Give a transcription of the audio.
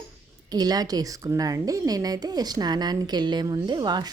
ఇలా చేసుకున్నా అండి. నేనైతే స్నానానికి వెళ్ళే ముందే వాష్.